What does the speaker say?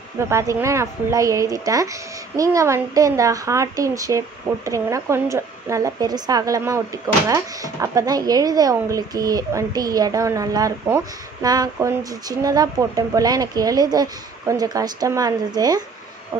இப்போ பார்த்தீங்கன்னா நான் ஃபுல்லாக எழுதிட்டேன். நீங்கள் வந்துட்டு இந்த ஹார்ட்டின் ஷேப் ஒட்டுறீங்கன்னா கொஞ்சம் நல்லா பெருசாக அகலமாக ஒட்டிக்கோங்க. அப்போ தான் எழுத உங்களுக்கு வந்துட்டு இடம் நல்லாயிருக்கும். நான் கொஞ்சம் சின்னதாக போட்டேன் போல், எனக்கு எழுத கொஞ்சம் கஷ்டமாக இருந்தது.